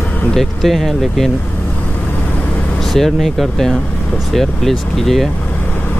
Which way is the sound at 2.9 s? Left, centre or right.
Centre.